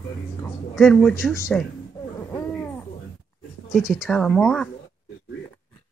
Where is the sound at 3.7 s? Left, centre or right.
Centre.